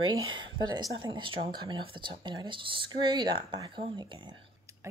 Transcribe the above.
But there's nothing strong coming off the top. Anyway, let's just screw that back on again.